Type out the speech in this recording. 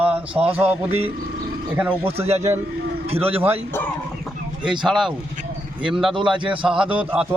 সহসভাপতি এখানে উপস্থিত আছেন ফিরোজ ভাই, এছাড়াও এমদাদুল আছে, শাহাদত।